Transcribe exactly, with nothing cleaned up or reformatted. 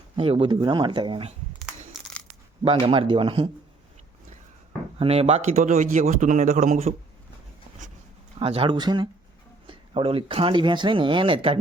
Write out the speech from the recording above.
એવું બધું રમાડતા હોય અમે, બાંગા મારી દેવાના હું. અને બાકી તો જો હજી એક વસ્તુ તમને દેખાડવા માંગુ છું. આ ઝાડવું છે ને, આપણે ઓલી ખાંડી ભેંસ રહી ને એને જ કાઢી.